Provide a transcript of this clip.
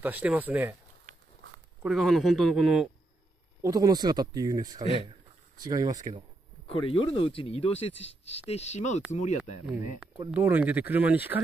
してますね。これが本当のこの男の姿っていうんですかね。違いますけど。これ夜のうちに移動してしまうつもりやったんやろうね。これ道路に出て車にひかれ